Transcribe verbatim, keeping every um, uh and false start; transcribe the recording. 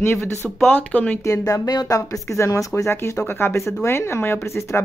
Nível de suporte, que eu não entendo também. Eu tava pesquisando umas coisas aqui, estou com a cabeça doendo. Amanhã eu preciso trabalhar.